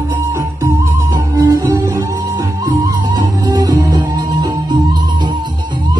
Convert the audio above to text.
(no speech)